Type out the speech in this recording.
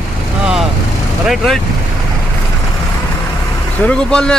Right right. Cherukupalle.